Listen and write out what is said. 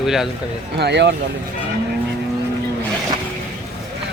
होईल अजून कमी जास्त. हां, यावर चालू आहे.